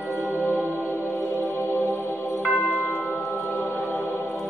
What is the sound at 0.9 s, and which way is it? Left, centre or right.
Music, left.